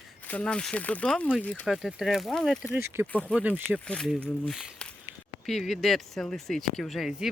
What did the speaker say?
То нам ще додому їхати треба, але трішки походимо, ще подивимось. Пів відерця лисички вже.